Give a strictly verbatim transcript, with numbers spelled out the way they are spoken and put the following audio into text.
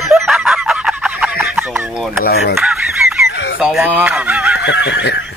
Sowon. Loro. Sowon.